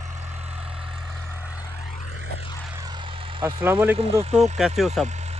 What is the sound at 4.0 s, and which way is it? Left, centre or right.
Speech, right.